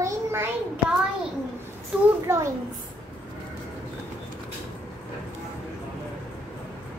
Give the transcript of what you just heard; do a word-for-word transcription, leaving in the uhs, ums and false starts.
My drawing, two drawings.